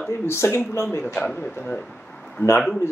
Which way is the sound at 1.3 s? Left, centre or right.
Left.